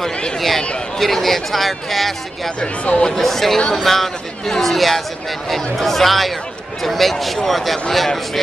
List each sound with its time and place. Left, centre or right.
0.4 s speech: centre
2.6 s speech: left
3.2 s speech: centre